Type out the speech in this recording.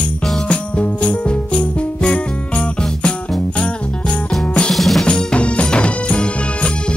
(no speech)